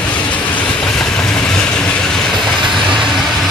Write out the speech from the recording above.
(no speech)